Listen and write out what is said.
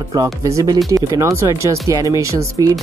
Clock visibility. You can also adjust the animation speed.